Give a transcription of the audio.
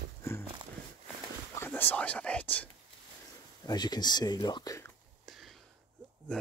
Look at the size of it. As you can see, look.